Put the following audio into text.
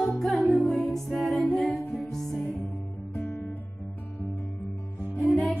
On the words that I never said. And I